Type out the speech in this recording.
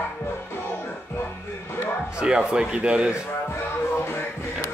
See how flaky that is?